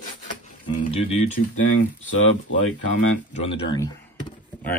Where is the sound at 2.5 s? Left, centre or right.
Left.